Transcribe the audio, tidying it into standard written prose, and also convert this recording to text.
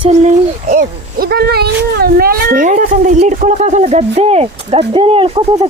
ಅಲ್ಲಿ. ಇದನ್ನ ಹಿಂಗ್ ಮೇಲೆ. ಬೇಡ ಕಂದ, ಇಲ್ಲಿ ಇಟ್ಕೊಳಕ್ಕಾಗಲ್ಲ. ಗದ್ದೆನೆ ಎಳ್ಕೊತದ.